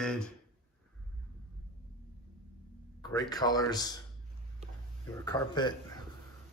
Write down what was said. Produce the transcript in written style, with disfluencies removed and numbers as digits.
Great colors, your carpet.